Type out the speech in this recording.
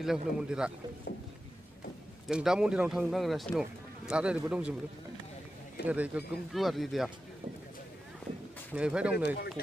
मन्दिरा जों दा मन्दिराव थांनो नागिरगासिनो दं। आरो ओरैबो दंजोबो, ओरै गोगोम गुवार एरिया। नैफाय दं नै।